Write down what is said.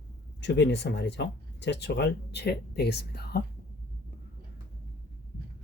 주변에서 말이죠. 재촉할 최 되겠습니다.